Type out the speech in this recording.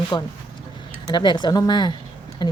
ก่อน อันดับแรกก็สิเอานมมา อันนี้